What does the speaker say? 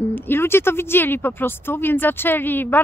I ludzie to widzieli po prostu, więc zaczęli.